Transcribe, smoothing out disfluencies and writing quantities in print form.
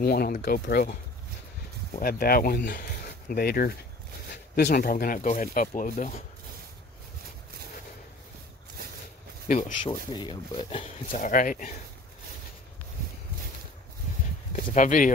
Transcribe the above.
One on the GoPro. We'll add that one later. This one I'm probably gonna go ahead and upload though. Be a little short video, but it's alright. Because if I video